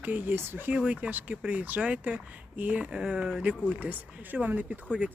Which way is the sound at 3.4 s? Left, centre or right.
Right.